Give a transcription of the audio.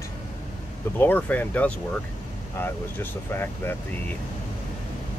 The blower fan does work. It was just the fact that the